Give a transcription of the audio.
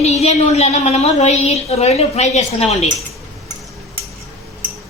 ఇదే నూనెలోనే మనము రొయ్యలు ఫ్రై చేసుకుందామండి.